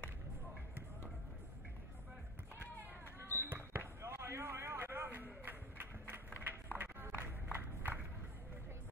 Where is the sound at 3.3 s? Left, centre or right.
Right.